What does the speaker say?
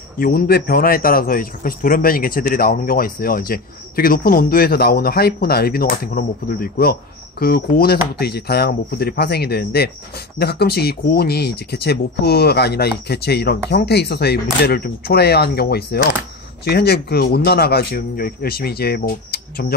이 온도의 변화에 따라서 이제 가끔씩 돌연변이 개체들이 나오는 경우가 있어요. 이제 되게 높은 온도에서 나오는 하이포나 알비노 같은 그런 morph들도 있고요. 그 고온에서부터 이제 다양한 morph들이 파생이 되는데, 근데 가끔씩 이 고온이 이제 개체 morph가 아니라 이 개체 이런 형태에 있어서의 문제를 좀 초래하는 경우가 있어요. 지금 현재 그 온난화가 지금 열심히 이제 뭐 점점